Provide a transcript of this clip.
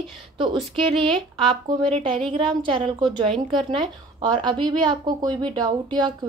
तो उसके लिए आपको मेरे टेलीग्राम चैनल को ज्वाइन करना है। और अभी भी आपको कोई भी डाउट या